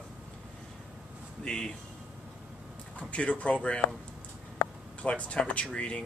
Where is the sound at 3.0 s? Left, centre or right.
Left.